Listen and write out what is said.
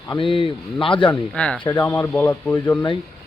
আমি না জানি, হ্যাঁ। সেটা আমার বলার প্রয়োজন নেই।